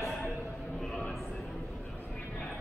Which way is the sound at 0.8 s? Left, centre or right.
Centre.